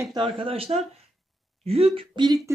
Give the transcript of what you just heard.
Arkadaşlar? Yük biriktir.